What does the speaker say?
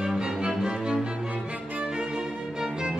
(no speech)